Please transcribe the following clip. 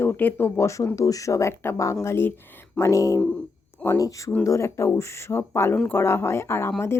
ওঠে। তো বসন্ত উৎসব একটা বাঙালির মানে অনেক সুন্দর একটা উৎসব পালন করা হয়। আর আমাদের।